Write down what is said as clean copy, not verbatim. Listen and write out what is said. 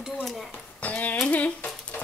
Doing that.